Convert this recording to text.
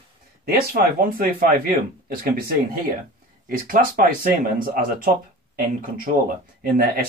The S5135U, as can be seen here, is classed by Siemens as a top-end controller in their